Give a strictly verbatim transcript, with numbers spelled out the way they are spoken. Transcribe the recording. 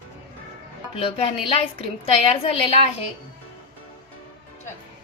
आपलं vanilla ice cream तयार झालेलं आहे.